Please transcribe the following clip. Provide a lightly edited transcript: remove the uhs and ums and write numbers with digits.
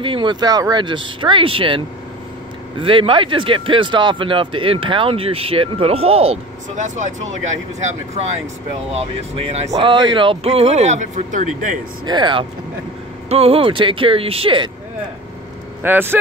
Without registration, they might just get pissed off enough to impound your shit and put a hold. So that's why I told the guy he was having a crying spell, obviously, and I said, hey, well, you know, boo-hoo. We could have it for 30 days. Yeah. Boo-hoo, take care of your shit. Yeah. That's